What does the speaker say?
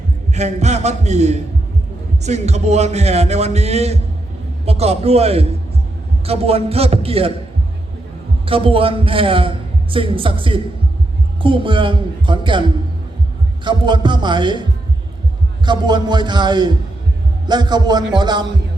แห่งผ้ามัดหมี่ ซึ่งขบวนแห่ในวันนี้ ประกอบด้วย ขบวนเทิดพระเกียรติ ขบวนแห่สิ่งศักดิ์สิทธิ์ คู่เมืองขอนแก่น ขบวนผ้าไหม ขบวนมวยไทย และขบวนหมอลำ